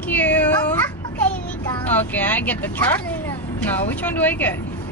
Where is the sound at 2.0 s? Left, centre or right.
Centre.